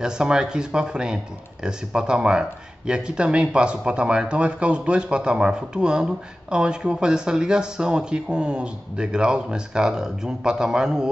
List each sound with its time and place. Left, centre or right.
0.0 s speech: centre